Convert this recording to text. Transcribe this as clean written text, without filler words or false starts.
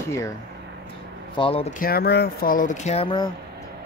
Here. Follow the camera, follow the camera.